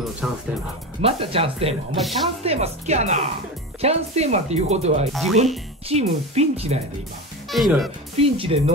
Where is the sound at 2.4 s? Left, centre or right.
Centre.